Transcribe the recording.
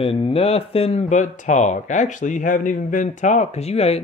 Nothing but talk. Actually, you haven't even been taught because you ain't